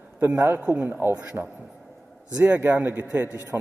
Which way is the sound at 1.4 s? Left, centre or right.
Right.